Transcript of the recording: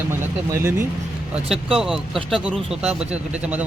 महिला, त्या महिलेनी चक्क कष्ट करून स्वतः बचत गटाच्या माध्यमातून.